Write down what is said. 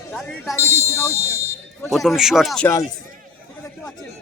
প্রথম shot Charles.